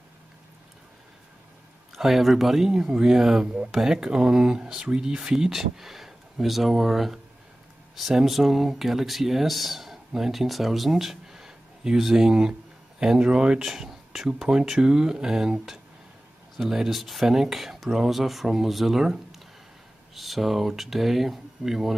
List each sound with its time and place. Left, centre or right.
2.0 s speech: centre
20.2 s speech: centre